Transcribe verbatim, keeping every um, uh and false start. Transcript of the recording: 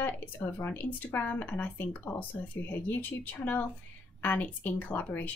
It's over on Instagram and I think also through her YouTube channel, and it's in collaboration.